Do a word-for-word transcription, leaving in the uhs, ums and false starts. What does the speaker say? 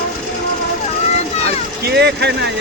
আর কে খায় না।